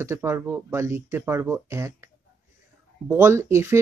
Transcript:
পারবো বা লিখতে পারবো 1। বল এফ এর।